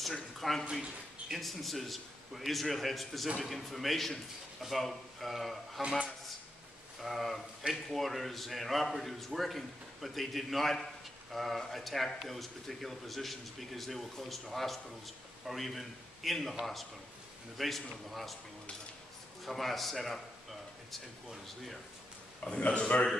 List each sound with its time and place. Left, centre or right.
0.0 s a man's voice: centre
7.0 s a man's voice: centre
19.4 s a man's voice: centre
22.4 s a man's voice: left